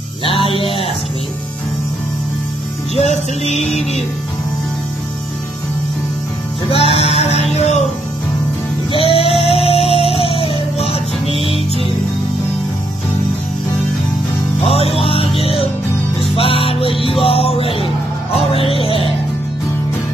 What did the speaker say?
Now you ask me just to leave you, to go out on your own, and get what you need to. All you want to do is find what you already have.